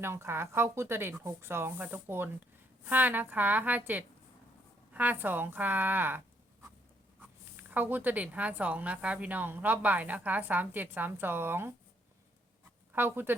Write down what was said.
น้องขาเข้าคู่ตะเด่น62ค่ะทุกคน5นะคะ57 52ค่ะ เข้าคู่ตะเด่น52นะคะ พี่น้องรอบบ่ายนะคะ37 32เข้าคู่ตะ